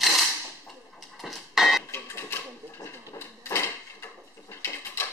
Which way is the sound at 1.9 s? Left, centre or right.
Left.